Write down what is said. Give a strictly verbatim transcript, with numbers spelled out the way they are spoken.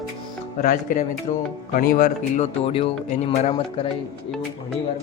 રાજ કર્યા મિત્રો. ઘણીવાર કિલ્લો તોડ્યો, એની મરામત કરાવી, એવું ઘણીવાર.